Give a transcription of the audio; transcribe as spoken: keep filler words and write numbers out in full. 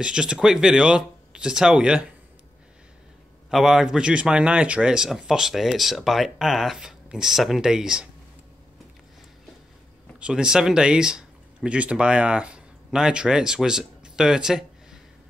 It's just a quick video to tell you how I've reduced my nitrates and phosphates by half in seven days. So within seven days, I reduced them by half. Nitrates was thirty.